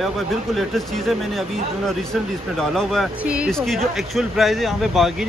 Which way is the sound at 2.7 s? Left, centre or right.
Centre.